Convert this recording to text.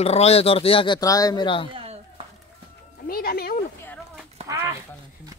El rollo de tortillas que trae, mira. A mí dame uno.